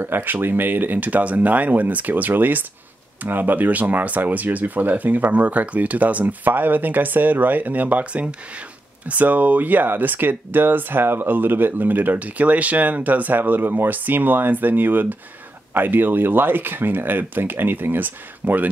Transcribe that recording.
Actually made in 2009 when this kit was released, but the original Marasai was years before that. I think if I remember correctly, 2005, I think I said, right, in the unboxing. So yeah, this kit does have a little bit limited articulation. It does have a little bit more seam lines than you would ideally like. I mean, I think anything is more than